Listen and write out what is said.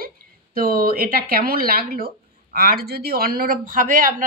তো এটা কেমন লাগলো? আর যদি অন্যভাবে আপনারা